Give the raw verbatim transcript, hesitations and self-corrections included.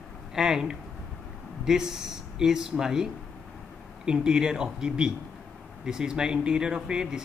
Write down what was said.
And this is my interior of the B. This is my interior of A, this